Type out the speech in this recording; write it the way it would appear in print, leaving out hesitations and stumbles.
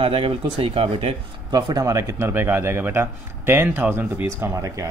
आ जाएगा, बिल्कुल सही कहा बेटे, प्रॉफिट हमारा कितने रुपए का आ जाएगा बेटा, 10,000 रुपीज़ का हमारा क्या।